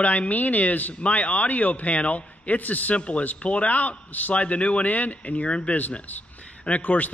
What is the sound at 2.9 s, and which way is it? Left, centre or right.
Speech, left.